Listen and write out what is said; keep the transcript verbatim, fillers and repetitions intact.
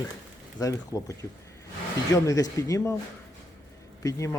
Зайвих клопотів. Підйомник десь піднімав, піднімав.